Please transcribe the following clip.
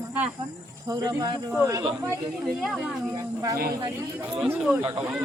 হ্যাঁ।